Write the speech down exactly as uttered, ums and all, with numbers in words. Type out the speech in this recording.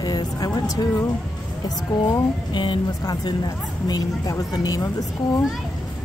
Is I went to a school in Wisconsin that's named, that was the name of the school.